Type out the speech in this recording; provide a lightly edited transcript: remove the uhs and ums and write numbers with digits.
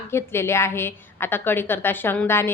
घेतलेले आहे. आता कढीकरता शेंगदाणे.